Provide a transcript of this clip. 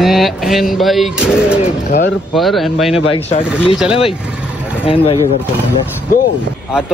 N भाई के घर पर। एन भाई ने बाइक स्टार्ट कर ली, चले भाई एन भाई के घर पर, let's go.